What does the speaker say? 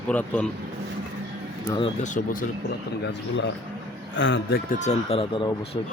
পুরাতন, যারা 150 বছরের পুরাতন গাছগুলা দেখতে চান তারা তারা অবশ্যই।